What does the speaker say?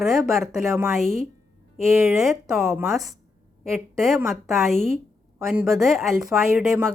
ബർത്തലോമായി, 7 Thomas, 8 Mathai, 9 അൽഫായുടെ മകൻ.